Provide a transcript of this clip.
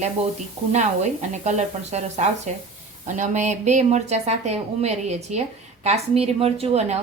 એટલે બહુ તીખું ના હોય અને કલર પણ સરસ આવશે. અને અમે બે મરચાં સાથે ઉમેરીએ છીએ, કાશ્મીરી મરચું અને.